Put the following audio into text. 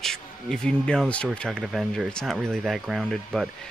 If you know the story of Toxic Avenger, it's not really that grounded, but